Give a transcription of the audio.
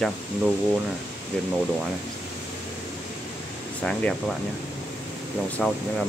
Logo này, viền màu đỏ này, sáng đẹp các bạn nhé. Lòng sau thì nó là.